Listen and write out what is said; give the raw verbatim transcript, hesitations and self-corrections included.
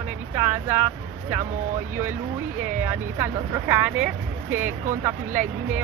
Di casa siamo io e lui e Anita, il nostro cane, che conta più lei di me.